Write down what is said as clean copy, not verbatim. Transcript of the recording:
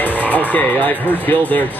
Okay, I've heard Bill there.